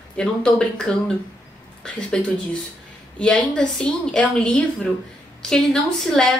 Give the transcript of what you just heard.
Eu não tô brincando a respeito disso. E ainda assim, é um livro que ele não se leva